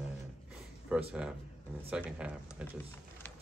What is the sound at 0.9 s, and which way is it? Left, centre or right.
Speech, centre.